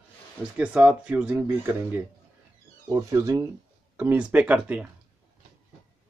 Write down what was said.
इसके साथ फ्यूजिंग भी करेंगे और फ्यूजिंग कमीज़ पे करते हैं।